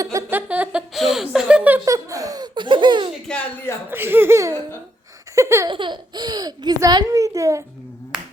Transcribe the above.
Çok güzel olmuş, değil mi? Bol şekerli yaptım. Güzel miydi?